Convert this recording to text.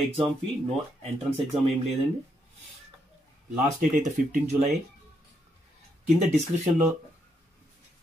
Exam fee, no entrance exam ఏం లేదండి. Last date అయితే 15 జూలై. కింద డిస్క్రిప్షన్లో.